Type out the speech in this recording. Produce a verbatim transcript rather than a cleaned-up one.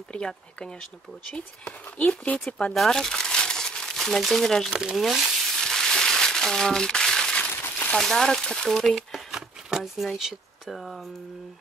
Приятно их, конечно, получить. И третий подарок на день рождения. Подарок, который, значит,